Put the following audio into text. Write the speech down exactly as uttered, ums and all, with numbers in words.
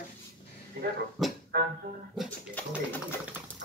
Que no veía.